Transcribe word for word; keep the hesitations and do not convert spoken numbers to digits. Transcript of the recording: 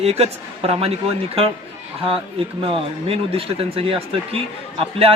एकच प्रामाणिक व निखळ हा एक मेन उद्दिष्ट त्यांचं हे असतं की आपल्या.